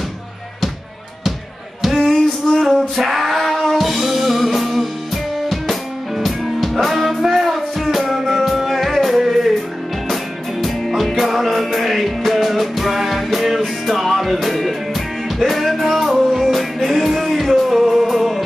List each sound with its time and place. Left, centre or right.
1.8 s a sound: centre
2.6 s music: centre
11.1 s music: centre